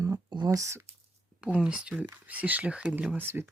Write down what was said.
У вас повністю всі шляхи для вас.